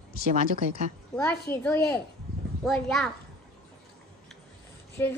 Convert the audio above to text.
写完就可以看。我要写作业，我要写。